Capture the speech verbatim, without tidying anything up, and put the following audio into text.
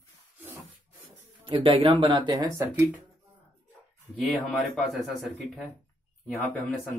एक डायग्राम बनाते हैं सर्किट। ये हमारे पास ऐसा सर्किट है, यहाँ पे हमने।